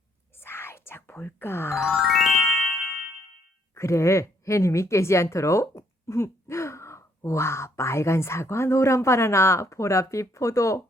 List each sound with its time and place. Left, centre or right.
0.3 s whispering: left
1.8 s music: centre
3.8 s speech: left